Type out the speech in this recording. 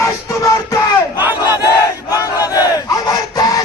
তোমার দেশ, বাংলাদেশ, বাংলাদেশ, আমার দেশ।